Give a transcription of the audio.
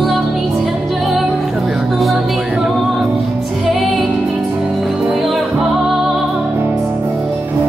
Love me tender, It's gotta be hard to sing love me while you're doing that. long, take me to your heart.